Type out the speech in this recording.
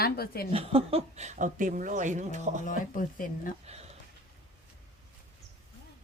ล้านเปอร์เซ็นต์ เอาเต็มร้อยนึงพอ 100% เนาะ